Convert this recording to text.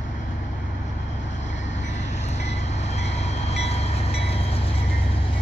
(no speech)